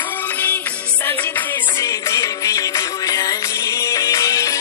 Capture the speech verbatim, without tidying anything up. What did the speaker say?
साँची त्यसै देवी देउराली।